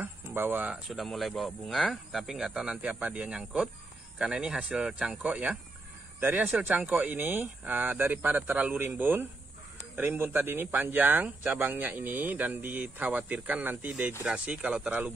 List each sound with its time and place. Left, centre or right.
0.0 s a sound: right
0.8 s speech: centre
5.2 s speech: right
6.1 s a man's voice: right
6.7 s speech: right